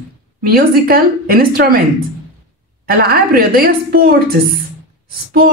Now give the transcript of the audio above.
Musical instrument. ألعاب رياضية sports.